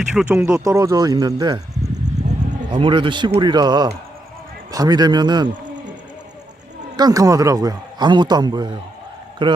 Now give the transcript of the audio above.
1km 정도 떨어져 있는데 아무래도 시골이라 밤이 되면은 깜깜하더라고요. 아무것도 안 보여요.